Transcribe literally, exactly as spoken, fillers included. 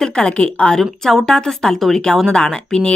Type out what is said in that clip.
കലക്കി ആരും ചവിട്ടാത്ത സ്ഥലത്ത് ഒഴിക്കാവുന്നതാണ്. പിന്നീട്.